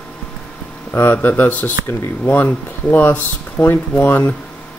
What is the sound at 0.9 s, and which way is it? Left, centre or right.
Speech, left.